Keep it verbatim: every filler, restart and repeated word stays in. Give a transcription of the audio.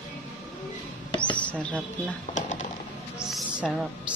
Sarap na. Sarap.